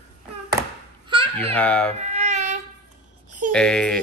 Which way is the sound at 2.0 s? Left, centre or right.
Right.